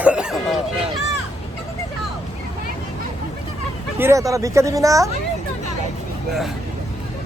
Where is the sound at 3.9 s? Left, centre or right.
Centre.